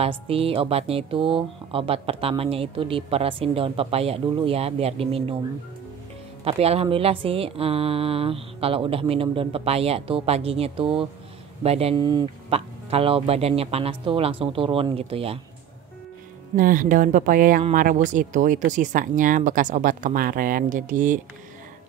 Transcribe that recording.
Pasti obatnya itu, obat pertamanya itu diperesin daun pepaya dulu ya biar diminum. Tapi alhamdulillah sih kalau udah minum daun pepaya tuh paginya tuh kalau badannya panas tuh langsung turun gitu ya. Nah, daun pepaya yang emak rebus itu sisanya bekas obat kemarin. Jadi